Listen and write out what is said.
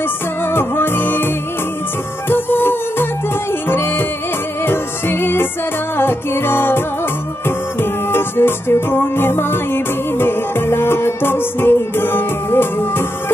Să horiți, că bogat e greu și sărac e rău. Nici nu știu cum e mai bine, că la toți ne-i greu.